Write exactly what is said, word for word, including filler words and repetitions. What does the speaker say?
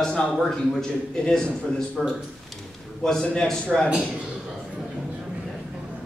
That's not working, which it, it isn't for this bird. What's the next strategy?